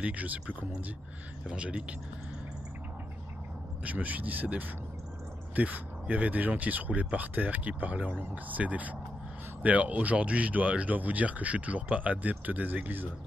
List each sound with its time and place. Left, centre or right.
0.0 s speech: right
1.4 s speech: centre
3.8 s speech: right